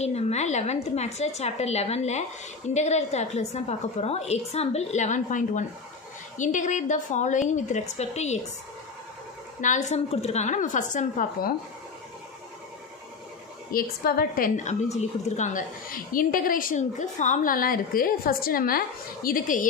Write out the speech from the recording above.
நம்ம 11th மேக்ஸில் chapter 11இல் integral calculus தான் பார்க்க போகிறோம். Example 11.1, integrate the following with respect to x. நாலு சம் கொடுத்துருக்காங்க. நம்ம ஃபஸ்ட் சம் பார்ப்போம். X power 10 அப்படின்னு சொல்லி கொடுத்துருக்காங்க. இன்டகிரேஷனுக்கு ஃபார்முலாலாம் இருக்குது. ஃபஸ்ட்டு நம்ம இதுக்கு